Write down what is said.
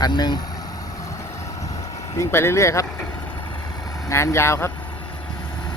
อันหนึ่ง วิ่งไปเรื่อยๆครับ งานยาวครับ